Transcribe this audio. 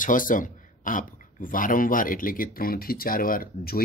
છ સમ આપ વારંવાર, એટલે કે 3થી 4 વાર જોઈ.